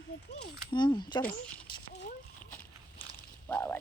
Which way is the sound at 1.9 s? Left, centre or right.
Left.